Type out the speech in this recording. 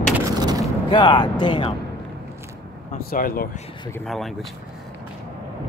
God damn. I'm sorry, Lord. Forgive my language.